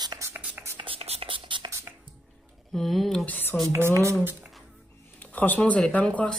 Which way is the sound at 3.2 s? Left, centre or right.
Left.